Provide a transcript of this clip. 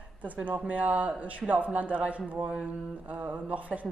Dass wir noch mehr Schüler auf dem Land erreichen wollen, noch flächendeckender.